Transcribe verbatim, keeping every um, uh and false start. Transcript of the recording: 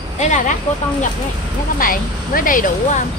Đây là rác cô tông Nhật nha, nha các bạn, với đầy đủ.